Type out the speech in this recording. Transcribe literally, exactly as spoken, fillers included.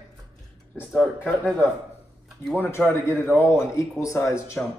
Just start cutting it up. You wanna try to get it all in equal sized chunks.